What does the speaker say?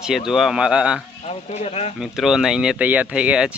છે. જો, અમારા મિત્રો નહીને તૈયાર થઈ ગયા છે.